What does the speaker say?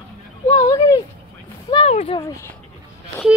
Whoa, look at these flowers over here.